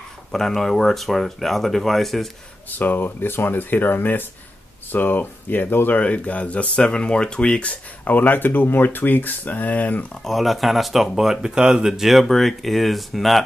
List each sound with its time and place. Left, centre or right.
0.3 s speech: centre
2.7 s speech: left
10.2 s speech: centre